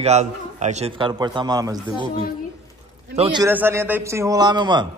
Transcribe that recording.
Aí tinha que ficar no porta-mala, mas eu devolvi. Então tira essa linha daí pra você enrolar, meu mano.